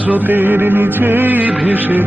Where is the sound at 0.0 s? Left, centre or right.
Right.